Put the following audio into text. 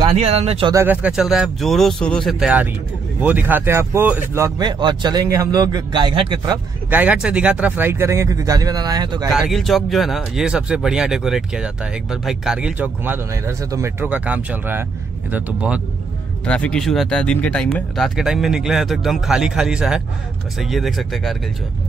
गांधी मैदान में 14 अगस्त का चल रहा है जोरों शोरों से तैयारी, वो दिखाते हैं आपको इस ब्लॉग में। और चलेंगे हम लोग गायघाट की तरफ, गायघाट से दीघा तरफ राइड करेंगे क्योंकि गांधी मैदान आए हैं। तो कारगिल चौक जो है ना, ये सबसे बढ़िया डेकोरेट किया जाता है। एक बार भाई कारगिल चौक घुमा दो ना, इधर से तो मेट्रो का काम चल रहा है, इधर तो बहुत ट्रैफिक इशू रहता है दिन के टाइम में, रात के टाइम में निकले हैं तो एकदम खाली खाली सा है। वैसे ये देख सकते हैं कारगिल चौक।